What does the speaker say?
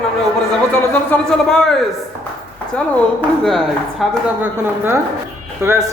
আমরা উপরে যাবো, চলো চলো চলো চলো বয়েজ, চলো উপরে যাই, ছাদে যাবো এখন আমরা। তো গাইস।